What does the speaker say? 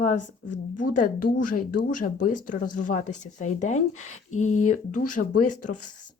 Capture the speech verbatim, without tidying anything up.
Вас буде дуже і дуже швидко розвиватися цей день і дуже швидко.